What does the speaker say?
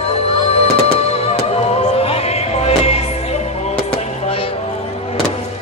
Ôi bay giữa màu xanh dài.